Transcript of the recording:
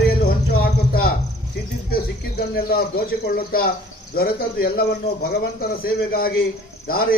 ಹೊಂಚು ಹಾಕುತ್ತಾ, ಸಿಕ್ಕಿದ್ದನ್ನೆಲ್ಲ ದೋಚಿಕೊಳ್ಳುತ್ತಾ, ದೊರೆತದ್ದು ಎಲ್ಲವನ್ನೂ ಭಗವಂತನ ಸೇವೆಗಾಗಿ ದಾರಿ.